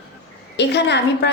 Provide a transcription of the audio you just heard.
এখানে আমি প্রায়